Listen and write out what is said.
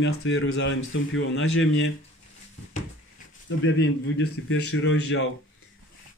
Miasto Jeruzalem stąpiło na ziemię. Objawienie 21 rozdział.